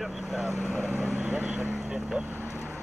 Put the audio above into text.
Straat nummer 26.